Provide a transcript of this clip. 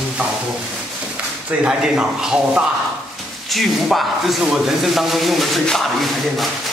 导播，这台电脑好大，巨无霸，这是我人生当中用的最大的一台电脑。